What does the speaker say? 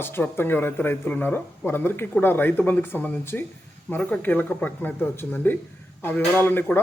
రాష్ట్ర వ్యాప్తంగా ఎవరైతే రైతులు ఉన్నారో వారందరికీ కూడా రైతు బంధుకు సంబంధించి మరొక కీలక ప్రకటన అయితే వచ్చిందండి. ఆ వివరాలన్నీ కూడా.